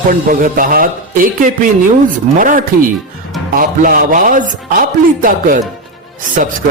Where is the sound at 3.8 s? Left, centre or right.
Right.